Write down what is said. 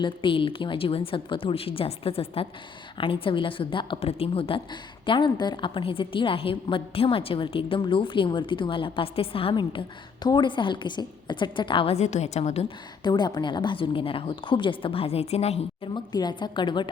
तेल किंवा जीवनसत्व थोडीशी जास्तच असतात आणि चवीलासुद्धा अप्रतिम होतात. त्यानंतर आपण हे जे तीळ आहे मध्यम आचेवरती एकदम लो फ्लेमवरती तुम्हाला 5 ते 6 मिनटं थोडेसे हलकेसे चटचट आवाज येतो ह्याच्यामधून, तेवढे आपण याला भाजून घेणार आहोत. खूप जास्त भाजायचे नाही, तर मग तिळाचा कडवट.